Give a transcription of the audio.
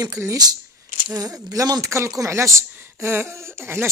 يمكنليش بلا ما نذكر لكم علاش.